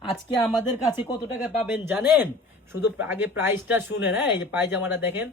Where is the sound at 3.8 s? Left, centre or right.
Left.